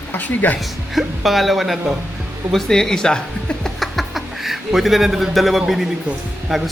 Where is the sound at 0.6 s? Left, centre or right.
Centre.